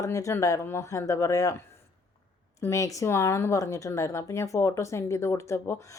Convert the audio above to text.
പറഞ്ഞിട്ടുണ്ടായിരുന്നു, എന്താ പറയുക, മാക്സി വേണമെന്ന് പറഞ്ഞിട്ടുണ്ടായിരുന്നു. അപ്പോൾ ഞാൻ ഫോട്ടോ സെൻഡ് ചെയ്ത് കൊടുത്തപ്പോൾ.